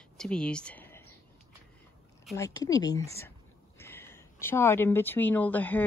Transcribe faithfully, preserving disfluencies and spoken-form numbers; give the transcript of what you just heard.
to be used like kidney beans. Chard in between all the herbs.